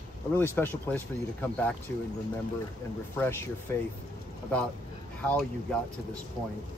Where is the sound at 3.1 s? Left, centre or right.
Centre.